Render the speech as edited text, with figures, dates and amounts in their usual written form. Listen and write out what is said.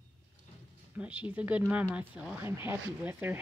But she's a good mama, so I'm happy with her.